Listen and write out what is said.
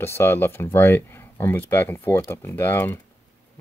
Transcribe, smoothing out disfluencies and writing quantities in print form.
To side, left and right. Arm moves back and forth, up and down.